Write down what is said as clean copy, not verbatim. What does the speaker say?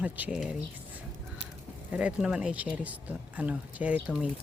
Mga cherries. Pero ito naman ay cherries to, ano, cherry tomato.